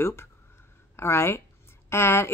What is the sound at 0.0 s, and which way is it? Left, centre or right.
Speech, left.